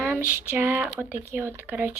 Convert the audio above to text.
Там ще отакі от, коротше,